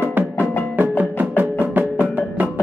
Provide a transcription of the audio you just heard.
(no speech)